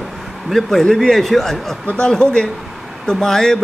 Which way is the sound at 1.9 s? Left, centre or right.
Centre.